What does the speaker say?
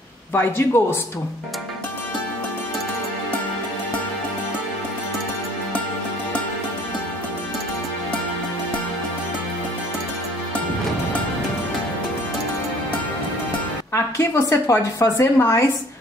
Vai de gosto. Aqui você pode fazer mais